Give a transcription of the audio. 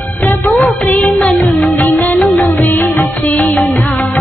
ప్రభువు ప్రేమ నుండి నన్ను వేరు చేయునా?